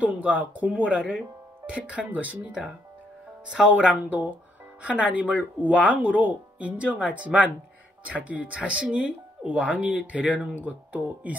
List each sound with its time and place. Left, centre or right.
0.0 s speech: centre